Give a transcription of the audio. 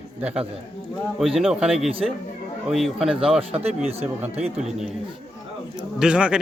দেখা যায়, ওই জন্য ওখানে গেছে। ওখানে যাওয়ার সাথে বিএসএফ ওখান থেকে তুলে নিয়ে গেছে। দুজনকে।